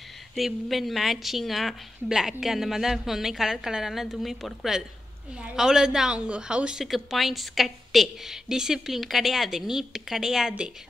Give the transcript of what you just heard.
Ribbon மேட்சிங்காக black அந்த மாதிரி தான் இருக்கும். அந்த மாதிரி கலர் கலரெல்லாம் எதுவுமே போடக்கூடாது. அவ்வளோதான். அவங்க ஹவுஸுக்கு பாயிண்ட்ஸ் கட்டு. டிசிப்ளின் கிடையாது, நீட்டு கிடையாது.